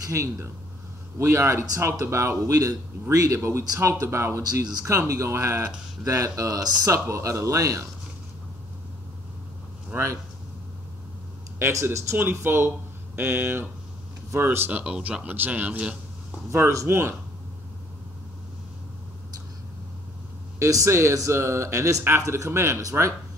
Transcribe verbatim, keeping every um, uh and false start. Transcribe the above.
Kingdom. We already talked about, well, we didn't read it, but we talked about when Jesus come, he gonna have that uh, supper of the Lamb. Right? Exodus twenty-four and verse, uh-oh, drop my jam here. Verse one. It says, uh, and it's after the commandments, right?